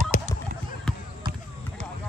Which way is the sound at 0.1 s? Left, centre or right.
Left.